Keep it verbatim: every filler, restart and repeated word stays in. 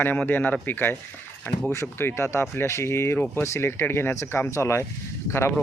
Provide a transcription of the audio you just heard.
पाण्यामध्ये येणारं पीक आहे. आणि बघू शकतो इथं आता आपली अशी ही रोपं सिलेक्टेड घेण्याचं काम चालू आहे. खराब रोप.